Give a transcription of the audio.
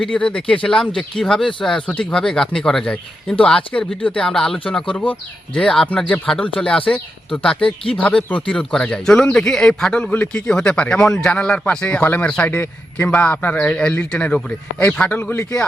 ভিডিওতে দেখিয়েছিলাম যে কিভাবে সঠিকভাবে গাঁথনি করা যায়, কিন্তু আজকের ভিডিওতে আমরা আলোচনা করব যে আপনার যে ফাটল চলে আসে তো তাকে কিভাবে প্রতিরোধ করা যায়। চলুন দেখি এই ফাটলগুলি কি কি হতে পারে। যেমন জানালার পাশে, কলমের সাইডে কিংবা আপনার লিলটেনের উপরে। এই ফাটলগুলিকে